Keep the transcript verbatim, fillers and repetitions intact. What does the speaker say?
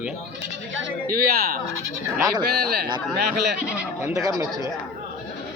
ఇవియా అయిపోయినాయిలే, మేకలే. ఎంతగా మెచ్చు?